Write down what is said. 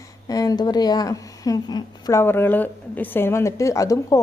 എന്താ പറയുക, ഫ്ലവറുകൾ ഡിസൈൻ വന്നിട്ട് അതും.